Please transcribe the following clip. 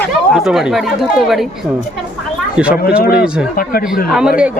দুটো বাড়ি? দুটো বাড়ি। কি সব কিছু পড়ে গেছে? আমার এই।